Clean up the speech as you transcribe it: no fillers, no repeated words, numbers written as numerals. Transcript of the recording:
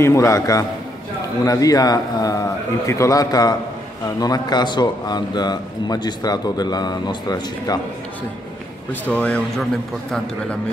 Muraca, una via intitolata non a caso ad un magistrato della nostra città. Sì, questo è un giorno importante per la